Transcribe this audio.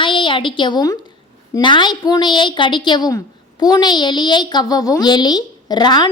நாயை அடிக்கவும், நாய் பூனையை கடிக்கவும், பூனை எலியை கவ்வவும், எலி.